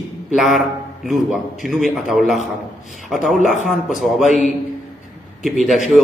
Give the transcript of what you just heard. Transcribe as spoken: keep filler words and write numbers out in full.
پلار لور وه چې نوم یې عطاالله خان. عطاالله خان په صوابۍ کې پیدا شوی.